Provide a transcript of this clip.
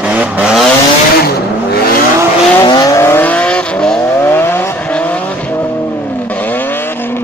(no speech)